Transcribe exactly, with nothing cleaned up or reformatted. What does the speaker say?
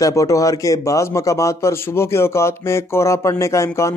पोटोहार के बाज़ मकामात पर सुबह के औकात में कोहरा पड़ने का इम्कान।